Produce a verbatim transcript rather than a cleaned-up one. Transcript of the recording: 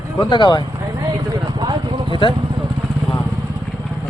कोणतं गाव आहे इथं? हां.